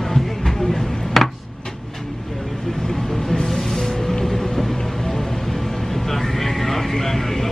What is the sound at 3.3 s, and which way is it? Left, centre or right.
Music, centre.